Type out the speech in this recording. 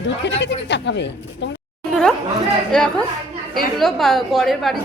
দুধ খেতে খেতে কি তাকাবে? বন্ধুরা দেখো, এগুলো বরের বাড়ি।